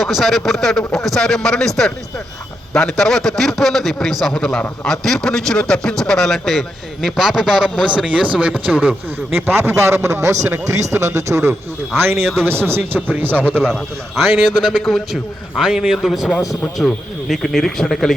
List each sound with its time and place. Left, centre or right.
0.0 s speech: centre
9.3 s a man's voice: right
13.5 s a man's voice: centre